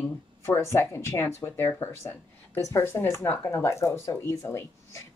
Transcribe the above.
For a second chance with their person. This person is not going to let go so easily.